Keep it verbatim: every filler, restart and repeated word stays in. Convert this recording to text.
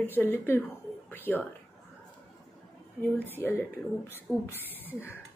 It's a little hoop here. You will see a little hoops. Oops.